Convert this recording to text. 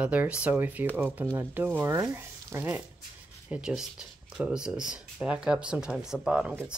Other, so if you open the door, right, it just closes back up. Sometimes the bottom gets